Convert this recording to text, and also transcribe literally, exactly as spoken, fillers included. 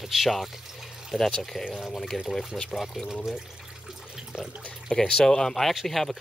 Shock, but that's okay. I want to get it away from this broccoli a little bit. But okay, so um, I actually have a